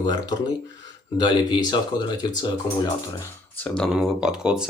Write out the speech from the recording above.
Інверторний. Далі 50 квадратів — це акумулятори. Це в даному випадку оце.